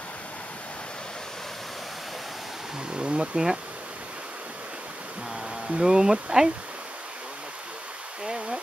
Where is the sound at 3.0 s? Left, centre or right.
Right.